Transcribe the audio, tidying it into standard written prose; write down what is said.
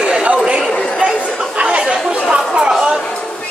Oh, I had to push my car up.